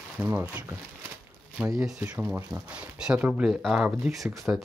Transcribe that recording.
Немножечко. Но есть еще можно. 50 рублей. А в Дикси, кстати,